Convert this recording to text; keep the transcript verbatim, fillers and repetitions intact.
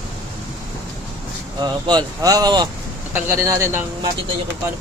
Oh, Paul, hawakan mo. Tatanggalin natin nang makita nyo kung paano.